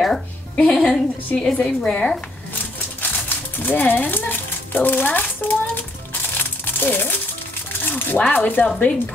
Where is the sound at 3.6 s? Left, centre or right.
Left.